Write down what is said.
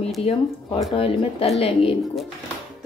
Medium hot oil में तल लेंगे इनको।